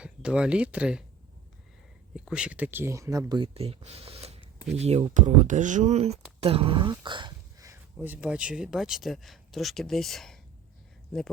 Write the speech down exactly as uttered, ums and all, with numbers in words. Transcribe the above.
два літри. І кущик такий набитий. Є у продажу. Так. Ось бачу, бачите, трошки десь не.